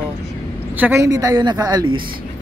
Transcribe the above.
Tsaka hindi tayo nakaalis.